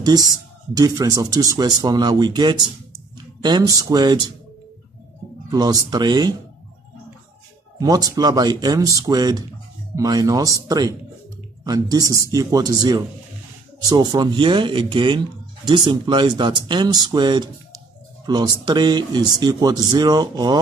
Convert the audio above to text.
This difference of two squares formula, we get m squared plus 3 multiplied by m squared minus 3, and this is equal to 0. So from here again, this implies that m squared plus 3 is equal to 0, or